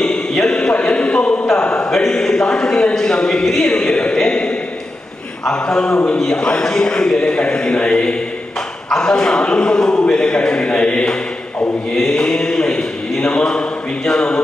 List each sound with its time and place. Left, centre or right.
0.0 s a sound: centre
1.6 s mantra: centre
1.9 s a man's voice: centre
11.9 s mantra: centre